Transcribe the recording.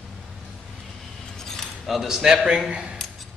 Now the snap ring.